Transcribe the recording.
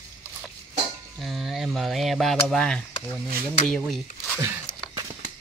ME333. Ủa, giống bia quá vậy.